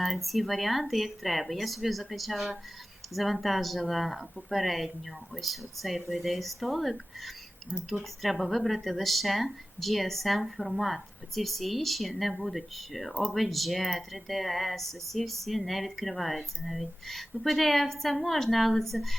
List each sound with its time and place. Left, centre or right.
0.0 s speech: centre